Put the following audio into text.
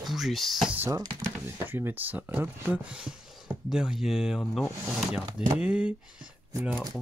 bouger ça. Attendez, je vais mettre ça, hop. Derrière, non, on va garder. Là, on